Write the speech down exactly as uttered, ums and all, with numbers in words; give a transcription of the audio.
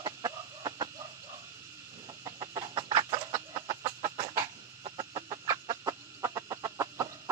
(no speech)